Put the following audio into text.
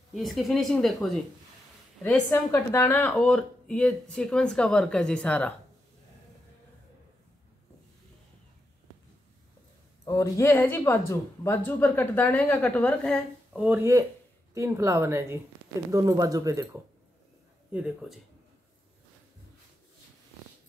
ये इसकी फिनिशिंग देखो जी, रेशम कटदाना और ये सीक्वेंस का वर्क है जी सारा। और ये है जी बाजू, बाजू पर कटदाने का कटवर्क है और ये 3 फ्लावर है जी दोनों बाजू पे। देखो ये देखो जी।